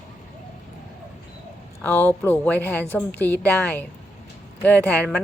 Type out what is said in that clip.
เอาปลูกไว้แทนส้มจี๊ดได้ ก็แทนมะ